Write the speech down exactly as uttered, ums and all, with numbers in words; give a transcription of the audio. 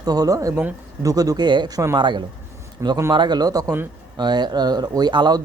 হলো এবং ধুকে ধুকে এক সময় মারা গেল। যখন মারা গেল তখন ওই আলাউদ্দিন।